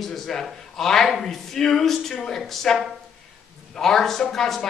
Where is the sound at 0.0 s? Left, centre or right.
Centre.